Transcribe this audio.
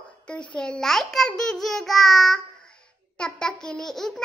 तो इसे लाइक कर दीजिएगा। तब तक के लिए इतना।